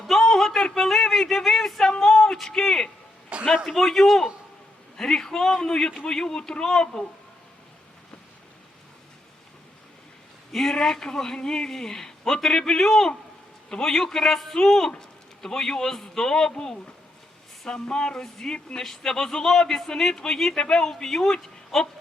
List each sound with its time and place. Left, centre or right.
0.1 s a sound: centre
3.3 s a sound: right
3.7 s speech: centre
4.9 s a man's voice: centre
10.5 s a man's voice: centre
18.2 s a man's voice: centre